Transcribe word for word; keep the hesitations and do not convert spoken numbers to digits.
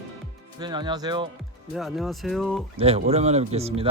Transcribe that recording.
대표님 안녕하세요. 네, 안녕하세요. 네, 오랜만에 뵙겠습니다.